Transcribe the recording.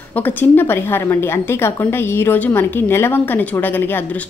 ఒక చిన్న పరిహారం అండి. అంతేకాకుండా ఈ రోజు మనకి నెలవంకను చూడగలిగే అదృష్టం.